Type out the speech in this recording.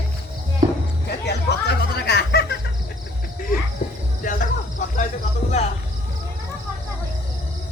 তেল খরচা কত টাকা? তেলটা খরচা হয়েছে কতগুলা?